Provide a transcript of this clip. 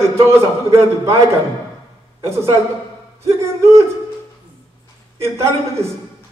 The toys and put together the bike and exercise. She can do it in 30 minutes.